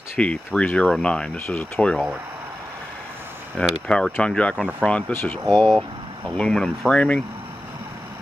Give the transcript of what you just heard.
T309. This is a toy hauler. It has a power tongue jack on the front. This is all aluminum framing.